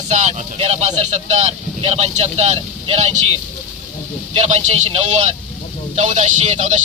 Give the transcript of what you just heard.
60, 13 65, 70, 13 75, 13 80, 13 85, 90, 1400, 1400.